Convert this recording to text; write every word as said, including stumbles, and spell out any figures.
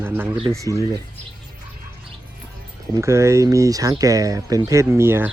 หนังจะเป็นสีนี้เลย ผมเคยมีช้างแก่เป็นเพศเมีย